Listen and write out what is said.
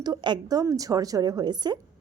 একদম ঝরঝরে হয়েছে।